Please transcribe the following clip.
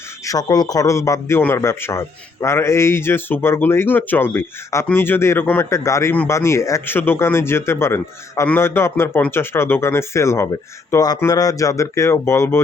সকল খরচ বাদ দিয়ে ওনার ব্যবসা হয়। আর এই যে সুপারগুলো, এগুলো চলবে। আপনি যদি এরকম একটা গাড়ি বানিয়ে 100 দোকানে যেতে পারেন, আর নয়তো আপনার 50টা দোকানে সেল হবে। তো আপনারা যাদেরকে বলবো।